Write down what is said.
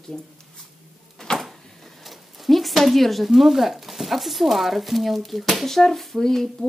Микс содержит много аксессуаров мелких. Это шарфы,